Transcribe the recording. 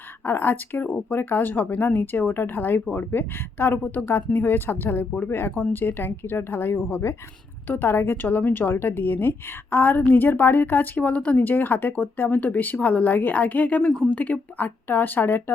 আর আজকের ওপরে কাজ হবে না, নিচে ওটা ঢালাই পড়বে, তার উপর তো গাঁথনি হয়ে ছাদ ঢালাই পড়বে। এখন যে ট্যাঙ্কিটা ঢালাইও হবে, তো তার আগে চলো আমি জলটা দিয়ে নিই। আর নিজের বাড়ির কাজ কি বলো তো, নিজের হাতে করতে আমি তো বেশি ভালো লাগে। আগে আগে আমি ঘুম থেকে 8টা 8:30।